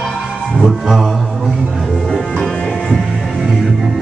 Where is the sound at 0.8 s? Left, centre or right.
Centre.